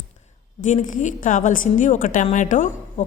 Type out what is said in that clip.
దీనికి కావాల్సింది ఒక టమాటో,